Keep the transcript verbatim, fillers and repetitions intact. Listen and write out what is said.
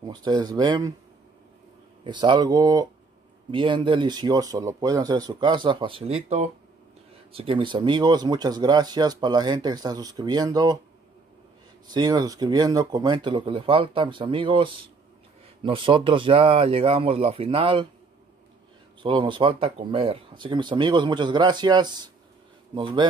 Como ustedes ven, es algo bien delicioso. Lo pueden hacer en su casa, facilito. Así que mis amigos, muchas gracias para la gente que está suscribiendo. Sigan suscribiendo, comenten lo que le falta, mis amigos. Nosotros ya llegamos a la final. Solo nos falta comer. Así que mis amigos, muchas gracias. Nos vemos.